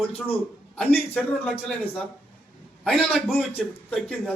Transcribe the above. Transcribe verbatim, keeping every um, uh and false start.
కొలుచుడు అన్ని సరే రెండు లక్షలైనాయి సార్. అయినా నాకు భూమి ఇచ్చి తగ్గింది.